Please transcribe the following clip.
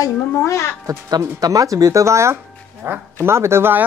Ta má chuẩn bị tơ vai á? Hả? Ta má bị tơ vai á?